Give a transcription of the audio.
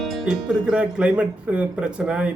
இப்போ இருக்கிற கிளைமேட் பிரச்சனை.